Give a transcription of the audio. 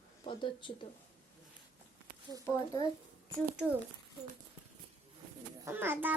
পদচ্যুত। পদচ্যুত।